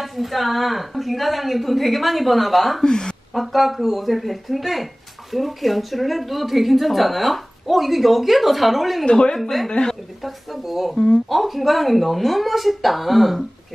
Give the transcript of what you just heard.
진짜 김 과장님 돈 되게 많이 버나 봐. 아까 그 옷의 벨트인데 이렇게 연출을 해도 되게 괜찮지 않아요? 이거 여기에 더 잘 어울리는 것 같은데? 예쁜데요? 이렇게 딱 쓰고. 김 과장님 너무 멋있다.